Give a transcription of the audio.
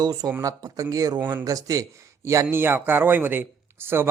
सोमनाथ पतंगे, रोहन घस्ते यांनी या कारवाईमध्ये सहभाग.